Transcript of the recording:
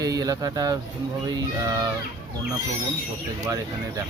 এই এলাকাটা ভীষণভাবেই বন্যাপ্রবণ, প্রত্যেকবার এখানে দেখা।